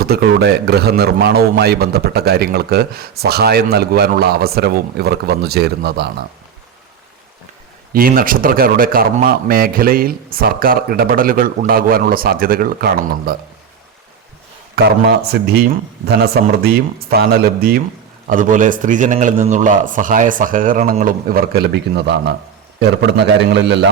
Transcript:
സുഹൃത്തുക്കളുടെ ഗൃഹനിർമ്മാണവുമായി ബന്ധപ്പെട്ട കാര്യങ്ങൾക്ക് സഹായം നൽകുവാനുള്ള അവസരവും ഇവർക്ക് വന്നു ചേരുന്നതാണ്. ഈ നക്ഷത്രക്കാരുടെ കർമ്മ മേഖലയിൽ സർക്കാർ ഇടപെടലുകൾ ഉണ്ടാകുവാനുള്ള സാധ്യതകൾ കാണുന്നുണ്ട്. കർമ്മസിദ്ധിയും ധനസമൃദ്ധിയും സ്ഥാനലബ്ധിയും അതുപോലെ സ്ത്രീജനങ്ങളിൽ നിന്നുള്ള സഹായ സഹകരണങ്ങളും ഇവർക്ക് ലഭിക്കുന്നതാണ്. ഏർപ്പെടുന്ന കാര്യങ്ങളിലെല്ലാം.